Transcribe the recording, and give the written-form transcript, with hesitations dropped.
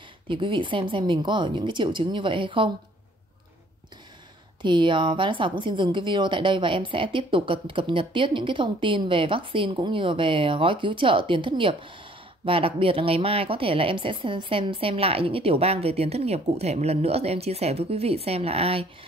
Thì quý vị xem mình có ở những cái triệu chứng như vậy hay không. Thì Vanessa cũng xin dừng cái video tại đây và em sẽ tiếp tục cập nhật tiếp những cái thông tin về vaccine cũng như về gói cứu trợ tiền thất nghiệp. Và đặc biệt là ngày mai có thể là em sẽ xem lại những cái tiểu bang về tiền thất nghiệp cụ thể một lần nữa rồi em chia sẻ với quý vị xem là ai.